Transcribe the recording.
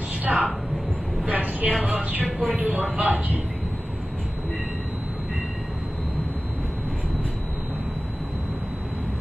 Stop. Press yellow strip or door button.